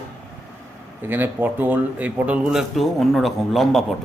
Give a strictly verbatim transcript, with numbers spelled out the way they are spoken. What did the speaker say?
এখানে পটল, এই পটলগুলো একটু অন্যরকম লম্বা পটল।